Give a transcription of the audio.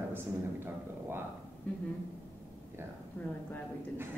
That was something that we talked about a lot. Mm-hmm. Yeah. I'm really glad we didn't.